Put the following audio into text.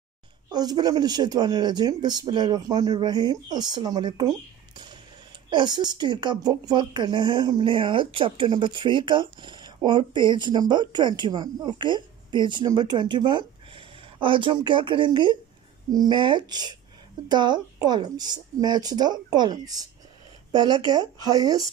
औज़ुबिल्लाहि, बिस्मिल्लाहिर्रहमानिर्रहीम। अस्सलाम वालेकुम। SST का बुक वर्क करना है हमने आज, चैप्टर नंबर 3 का और page number 21। Okay, page number 21। आज हम क्या करेंगे? Match the columns, match the columns। पहला क्या है? हाईएस्ट।